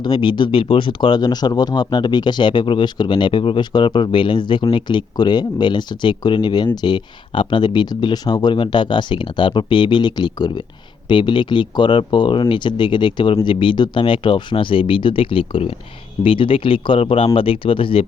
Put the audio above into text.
মাধ্যমে বিদ্যুৎ বিল পরিশোধ করার জন্য সর্বপ্রথম আপনারা বিকাশ অ্যাপে প্রবেশ করবেন। অ্যাপে প্রবেশ করার পর ব্যালেন্স দেখুন ক্লিক করে ব্যালেন্সটা চেক করে নেবেন যে আপনাদের বিদ্যুৎ বিলের সমপরিমাণ টাকা আছে কিনা। তারপর পে বিলে ক্লিক করবেন। পে বিলে ক্লিক করার পর নিচের দিকে দেখতে পারবেন যে বিদ্যুৎ নামে একটা অপশন আছে, এই বিদ্যুতে ক্লিক করবেন। বিদ্যুতে ক্লিক করার পর আমরা দেখতে পাচ্ছি যে